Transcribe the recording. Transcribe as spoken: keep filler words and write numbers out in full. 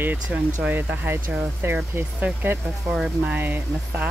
To enjoy the hydrotherapy circuit before my massage.